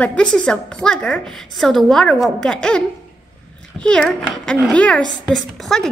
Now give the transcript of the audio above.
But this is a plugger, so the water won't get in here. And there's this plugging.